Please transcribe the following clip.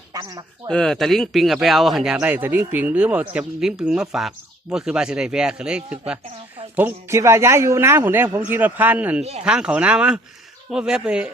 ตำมะกล้วย เออตะลิงปิงก็ไปเอาหันอยากได้ตะลิงปิงหรือว่าจะลิงปิงมาฝากว่าคือว่าสิได้แวะก็เลยคิดว่า ผมคิดว่าย้ายอยู่นะผมเนี่ยผมคิดว่าพันนั่นทางเขาน้ามา ว่าแวะไป